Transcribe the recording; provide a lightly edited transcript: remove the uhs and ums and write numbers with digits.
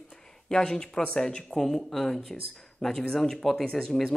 E a gente procede como antes. Na divisão de potências de mesma